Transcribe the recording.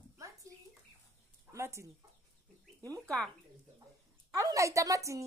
Martin. Imuka. Aruna ita Martin.